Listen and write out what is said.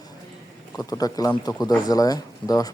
কতটা ক্লান্ত ক্ষুধার জেলায় দেওয়া।